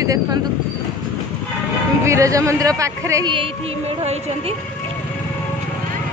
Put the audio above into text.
ଦେଖନ୍ତୁ, ବିରଜା ମନ୍ଦିର ପାଖରେ ହିଁ ଏଇଠି ମେଢ଼ ହେଇଛନ୍ତି।